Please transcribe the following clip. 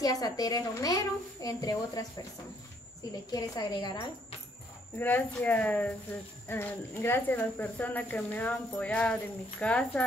Gracias a Tere Romero, entre otras personas. Si le quieres agregar algo. Gracias a las personas que me han apoyado en mi casa.